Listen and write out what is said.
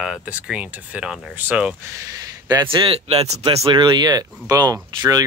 screen to fit on there. So that's it. That's literally it. Boom. Drill